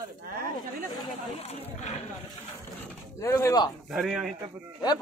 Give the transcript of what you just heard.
ले रे भैया। धरे आई तब। ए।